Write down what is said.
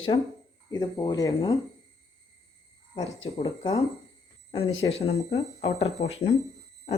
ശേഷം ഇതുപോലെ അങ്ങ് വരച്ചു കൊടുക്കാം. അതിനുശേഷം നമുക്ക് ഔട്ടർ പോർഷനും.